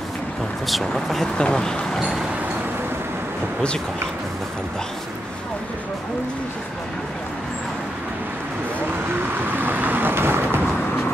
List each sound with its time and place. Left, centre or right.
0.7 s speech: centre
1.2 s speech: left
9.6 s vehicle: right